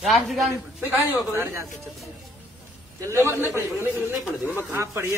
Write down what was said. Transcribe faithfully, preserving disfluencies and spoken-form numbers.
राष्ट्रगान। नहीं, कहीं नहीं होगा। सारे जहाँ से अच्छा। नहीं, मत नहीं पढ़िए, नहीं नहीं पढ़ने देंगे, मत। आप पढ़िए।